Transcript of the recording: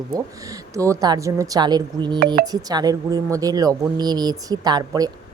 তো তার জন্য চালের গুঁড়ি নিয়ে নিয়েছি, চালের গুঁড়ির মধ্যে লবণ নিয়ে নিয়েছি, তারপরে।